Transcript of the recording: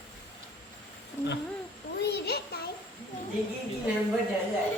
อุ้ยเด็กใจ กินกินกินให้มันเบิดเด้อเอื้อย